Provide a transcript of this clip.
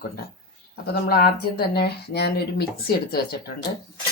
അപ്പോൾ നമ്മൾ ആദ്യം തന്നെ ഞാനൊരു മിക്സി എടുത്ത് വെച്ചിട്ടുണ്ട്.